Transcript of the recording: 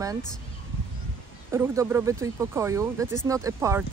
Ruch Dobrobytu I Pokoju, that is not a party.